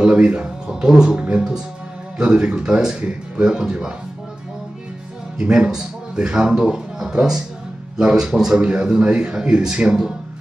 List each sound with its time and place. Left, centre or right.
0.0 s speech: right
0.7 s speech: centre
5.4 s a man's voice: right